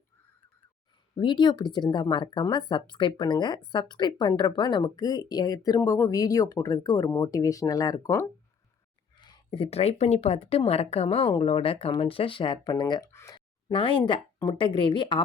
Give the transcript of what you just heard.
Video பிடிச்சிருந்தா மறக்காமல் subscribe பண்ணுங்கள். சப்ஸ்கிரைப் பண்ணுறப்ப நமக்கு திரும்பவும் வீடியோ போடுறதுக்கு ஒரு மோட்டிவேஷ்னலாக இருக்கும். இது ட்ரை பண்ணி பார்த்துட்டு மறக்காமல் உங்களோட கமெண்ட்ஸை ஷேர் பண்ணுங்கள். நான் இந்த முட்டை கிரேவி.